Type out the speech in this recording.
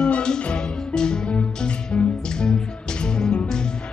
(no speech)